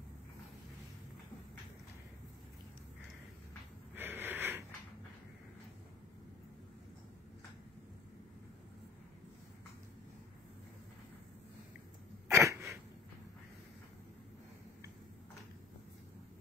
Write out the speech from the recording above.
(no speech)